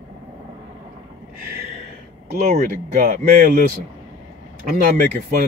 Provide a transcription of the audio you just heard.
Glory to God. Man, listen, I'm not making fun of